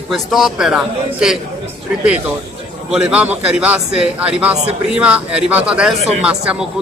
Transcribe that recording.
Quest'opera che, ripeto, volevamo che arrivasse prima, è arrivata adesso, ma siamo